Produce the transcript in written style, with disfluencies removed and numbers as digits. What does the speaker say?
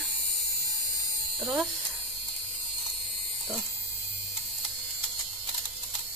Terus tuh.